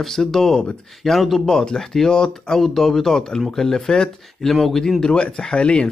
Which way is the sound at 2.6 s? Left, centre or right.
Centre.